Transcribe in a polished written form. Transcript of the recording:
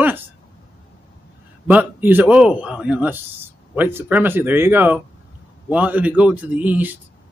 West. But you say, oh, well, you know, that's white supremacy. There you go. Well, if you go to the East,